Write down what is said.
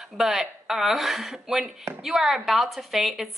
But when you are about to faint, it's